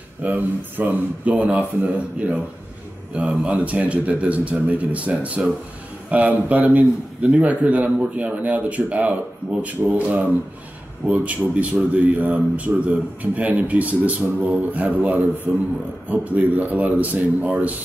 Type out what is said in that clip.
From going off in a, you know, on a tangent that doesn't make any sense. So, but I mean, the new record that I'm working on right now, The Trip Out, which will be sort of the companion piece to this one, will have a lot of hopefully a lot of the same artists.